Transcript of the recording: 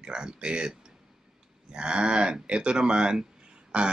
Granted. Yan. Ito naman,